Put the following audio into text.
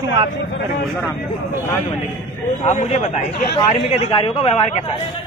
आपसे, अरे बोल आराम से, आप मुझे बताइए कि आर्मी के अधिकारियों का व्यवहार कैसा है?